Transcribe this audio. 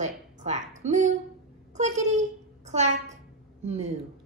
Click, clack, moo, clickety, clack, moo.